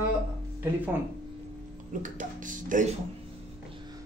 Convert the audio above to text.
Telephone. Look at that telephone.